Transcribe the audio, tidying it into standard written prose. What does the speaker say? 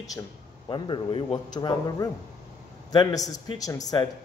Peachum, Wemberly looked around the room. Then Mrs. Peachum said,